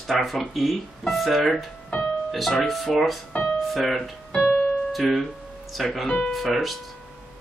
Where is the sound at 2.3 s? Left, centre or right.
Centre.